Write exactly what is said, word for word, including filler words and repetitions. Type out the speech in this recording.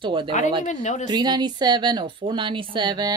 Store. They were like I didn't even notice three ninety-seven or four ninety-seven.